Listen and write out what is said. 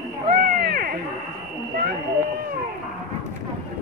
哇！